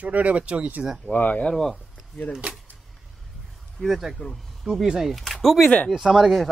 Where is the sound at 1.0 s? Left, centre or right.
Left.